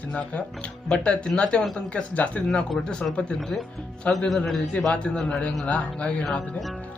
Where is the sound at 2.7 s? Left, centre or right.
Centre.